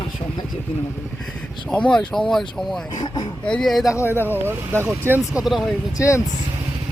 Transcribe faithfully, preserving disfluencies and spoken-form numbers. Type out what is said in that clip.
সময় যেদিন হবে। সময় সময় সময়। এই যে, এই দেখো, এই দেখো, দেখো, চেঞ্জ কতটা হয়ে গেছে, চেঞ্জ।